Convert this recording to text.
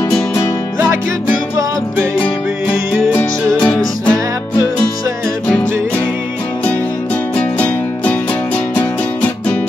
Like a newborn baby, it just happens every day.